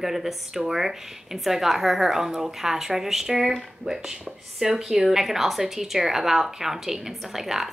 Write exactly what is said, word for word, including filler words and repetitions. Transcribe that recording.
Go to the store, and so I got her her own little cash register, which so cute. I can also teach her about counting and stuff like that.